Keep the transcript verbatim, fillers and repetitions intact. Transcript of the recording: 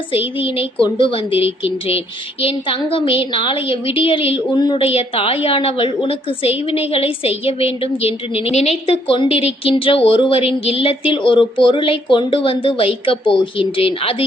செய்தியினை கொண்டு வந்திருக்கின்றேன். என் தங்கமே, நாளைய விடியலில் உன்னுடைய தாயானவள் உனக்கு செய்வினைகளை செய்ய வேண்டும் என்று நினைத்து கொண்டிருக்கின்ற ஒருவரின் இல்லத்தில் ஒரு பொருளை கொண்டு வந்து வைக்கப் போகின்றேன். அது.